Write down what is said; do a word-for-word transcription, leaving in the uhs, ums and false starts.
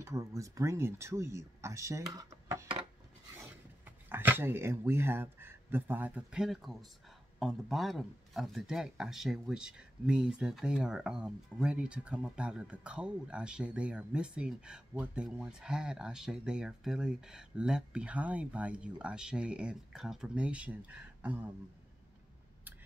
Emperor was bringing to you, Ashe. Ashe. And we have the Five of Pentacles on the bottom of the deck, Ashe, which means that they are um, ready to come up out of the cold, Ashe. They are missing what they once had, Ashe. They are feeling left behind by you, Ashe, and confirmation. Um,